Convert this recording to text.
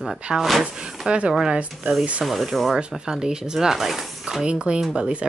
My powders. I got to organize at least some of the drawers. My foundations are not like clean clean, but at least